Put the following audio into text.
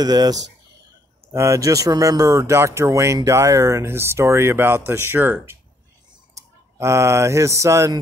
This, just remember Dr. Wayne Dyer and his story about the shirt. His son